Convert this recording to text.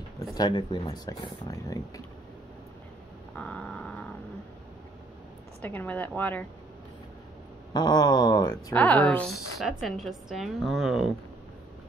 That's technically my second one, I think. Sticking with it, water. Oh, it's reverse. Oh, that's interesting. Oh.